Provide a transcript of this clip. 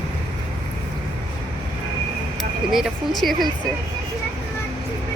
মেয়েটা ফুল ছিঁড়ে ফেলছে।